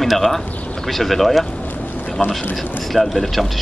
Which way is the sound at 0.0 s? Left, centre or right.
Centre.